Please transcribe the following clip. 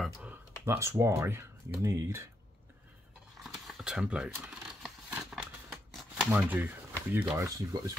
That's why you need a template. Mind you, for you guys, you've got this.